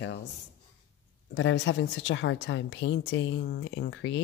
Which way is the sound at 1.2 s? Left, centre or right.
Left.